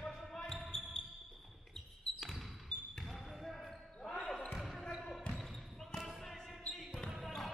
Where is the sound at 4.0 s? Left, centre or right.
Left.